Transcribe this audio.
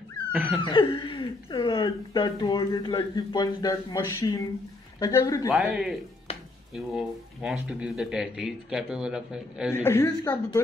Like that was it. Like he punched that machine. Like everything. Why he wants to give the test? He is capable of everything. He is capable.